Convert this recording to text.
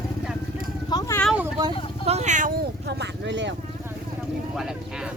ของเฮาบ่ ของเฮา เฮาหมั้นไว้แล้ว มีผัวแล้วค่ะ